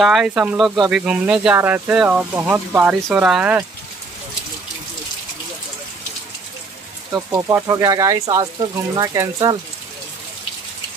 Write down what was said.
Guys हम लोग अभी घूमने जा रहे थे और बहुत बारिश हो रहा है, तो पोपट हो गया गाइस, आज तो घूमना कैंसल।